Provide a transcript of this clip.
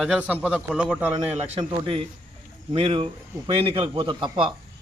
ప్రజల సంపద కొల్లగొట్టాలనే లక్ష్యంతో మీరు ఉప ఎన్నికలకు పోతారు తప్ప.